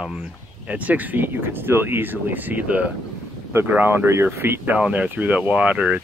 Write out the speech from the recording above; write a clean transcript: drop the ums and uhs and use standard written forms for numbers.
At 6 feet, you can still easily see the ground or your feet down there through that water.